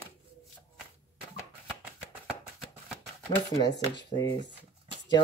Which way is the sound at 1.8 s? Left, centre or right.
Centre.